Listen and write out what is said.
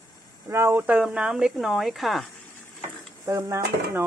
เราเติมน้ำเล็กน้อยค่ะ เติมน้ำเล็กน้อย